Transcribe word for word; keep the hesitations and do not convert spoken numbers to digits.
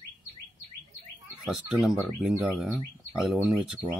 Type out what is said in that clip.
First number blink ஆகும், அதில் ஒன்று வச்சுக்குவோம்.